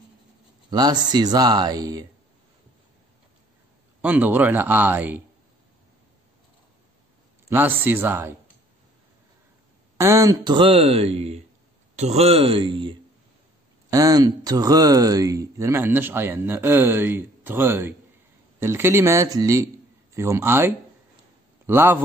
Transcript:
La cisaille. وندورو على aille. La cisaille. Un treuil، treuil، un treuil. إذا ما عندناش aille، عندنا œil، treuil. الكلمات اللي فيهم aille. La.